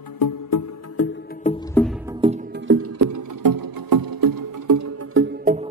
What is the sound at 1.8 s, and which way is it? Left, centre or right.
Music, centre.